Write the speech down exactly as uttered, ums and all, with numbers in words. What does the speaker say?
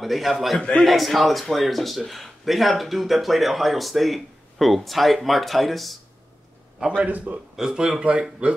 But they have like ex-college players and shit. They have the dude that played at Ohio State. Who? Ty- Mark Titus. I read his book. Let's play the play. Let's.